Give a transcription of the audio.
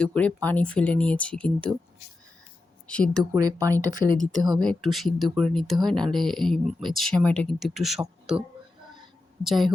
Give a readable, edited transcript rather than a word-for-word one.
করে পানি ফেলে নিয়েছি, কিন্তু সিদ্ধ করে পানিটা ফেলে দিতে হবে, একটু সিদ্ধ করে নিতে হয়, নাহলে এই সেমাইটা কিন্তু একটু শক্ত। যাই হোক।